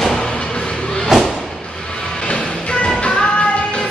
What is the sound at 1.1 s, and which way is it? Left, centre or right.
Music, centre.